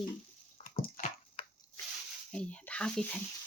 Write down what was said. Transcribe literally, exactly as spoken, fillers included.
এই থাক এখানে।